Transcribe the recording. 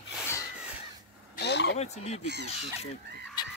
Давайте лебедя.